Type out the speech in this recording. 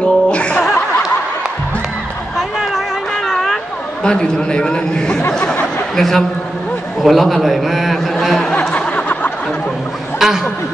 โล ไอ้น่ารักไอ้น่ารัก บ้านอยู่แถวไหนวะนั่น นะครับ โอ้โหล็อกอร่อยมากข้างล่าง ครับผมอ่ะ